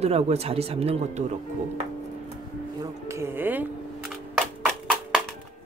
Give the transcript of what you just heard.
더라고요. 자리 잡는 것도 그렇고. 이렇게.